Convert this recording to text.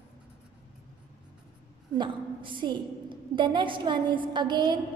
Now see, the next one is again